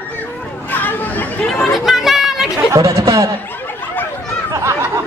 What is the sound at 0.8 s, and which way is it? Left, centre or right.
Chatter, left.